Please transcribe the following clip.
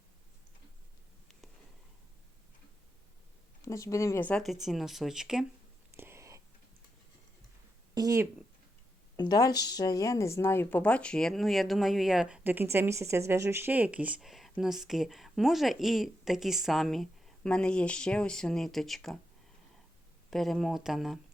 Значить, будемо в'язати ці носочки. І далі, я не знаю, побачу. Ну, я думаю, я до кінця місяця зв'яжу ще якісь носки. Може, і такі самі. У мене є ще ось ниточка перемотана.